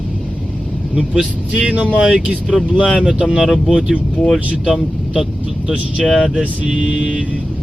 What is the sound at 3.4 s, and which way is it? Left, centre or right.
Speech, centre.